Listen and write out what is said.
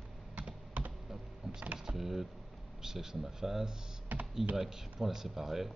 Hop, un petit extrude, je sélectionne ma face, Y pour la séparer.